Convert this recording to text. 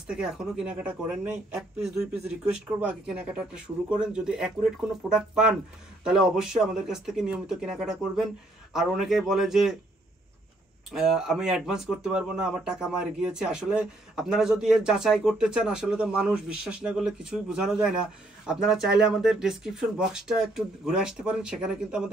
থেকে এখনো কেনাকাটা করেন নাই, এক piece দুই পিস রিকোয়েস্ট করবো, আগে কেনাকাটাটা শুরু করেন। যদি অ্যাকুরেট কোনো প্রোডাক্ট পান তাহলে অবশ্যই আমাদের কাছ থেকে নিয়মিত কেনাকাটা করবেন। আর অনেকেই বলে যে আমি অ্যাডভান্স করতে পারবো না, আমার টাকা মার গিয়েছে। আসলে আপনারা যদি এর যাচাই করতে চান, আসলে তো মানুষ বিশ্বাস না করলে কিছুই বোঝানো যায় না। আপনারা চাইলে আমাদের ডেসক্রিপশন বক্সটা একটু ঘুরে আসতে পারেন, সেখানে কিন্তু আমাদের।